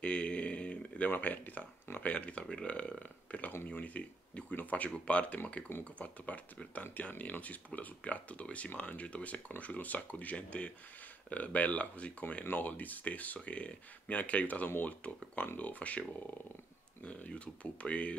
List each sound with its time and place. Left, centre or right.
0.0 s a sound: centre
2.0 s speech: centre
17.0 s speech: left